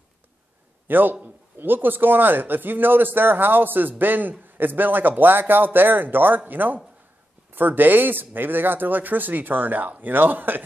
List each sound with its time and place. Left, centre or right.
0.8 s a man's voice: right